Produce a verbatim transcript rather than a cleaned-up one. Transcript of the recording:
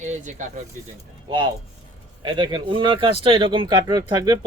এই যে কাটওয়ার্ক ডিজাইনটা। ওয়াও, এই দেখেন উন্নার কাজটা এরকম কাটওয়ার্ক থাকবে।